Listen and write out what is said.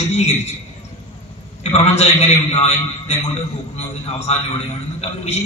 വിശദീകരിച്ചു. ഈ പ്രപഞ്ചം എങ്ങനെയുണ്ടായി, ഇതെങ്ങോട്ട് പോകുന്നു, ഇതിന്റെ അവസാനം എവിടെയാണ് എന്നൊക്കെ അവർ.